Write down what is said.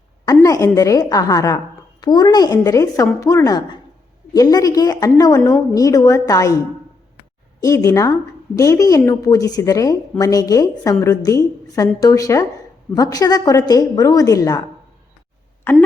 ಅನ್ನ ಎಂದರೆ ಆಹಾರ, ಪೂರ್ಣ ಎಂದರೆ ಸಂಪೂರ್ಣ, ಎಲ್ಲರಿಗೆ ಅನ್ನವನ್ನು ನೀಡುವ ತಾಯಿ. ಈ ದಿನ ದೇವಿಯನ್ನು ಪೂಜಿಸಿದರೆ ಮನೆಗೆ ಸಮೃದ್ಧಿ, ಸಂತೋಷ, ಭಕ್ಷ್ಯದ ಕೊರತೆ ಬರುವುದಿಲ್ಲ. ಅನ್ನ.